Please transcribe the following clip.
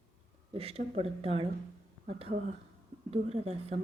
ಇಷ್ಟಪಡುತ್ತಾಳೋ ಅಥವಾ ದೂರದ.